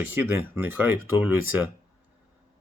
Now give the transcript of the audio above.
Шахіди нехай втомлюються.